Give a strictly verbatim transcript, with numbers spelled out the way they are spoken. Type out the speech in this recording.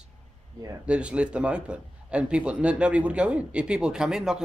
Yeah. They just left them open, and people no, nobody would go in. If people come in, knock.